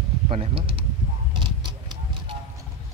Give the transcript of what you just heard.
ប៉ុណ្ណេះមក។